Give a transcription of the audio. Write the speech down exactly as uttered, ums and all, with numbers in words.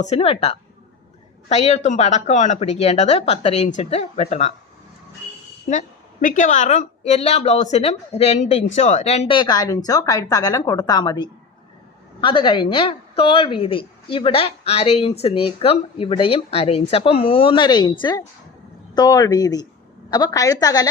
ബ്ലൗസിന് വെട്ടാം. തയ്യൽ തുമ്പ് അടക്കമാണ് പിടിക്കേണ്ടത്. പത്തര ഇഞ്ചിട്ട് വെട്ടണം. പിന്നെ മിക്കവാറും എല്ലാ ബ്ലൗസിനും രണ്ട് ഇഞ്ചോ രണ്ടേ കാലിഞ്ചോ കഴുത്തകലം കൊടുത്താൽ മതി. അത് കഴിഞ്ഞ് തോൾ വീതി ഇവിടെ അര ഇഞ്ച് നീക്കും, ഇവിടെയും അര ഇഞ്ച്. അപ്പോൾ മൂന്നര ഇഞ്ച് തോൾ വീതി. അപ്പോൾ കഴുത്തകലം.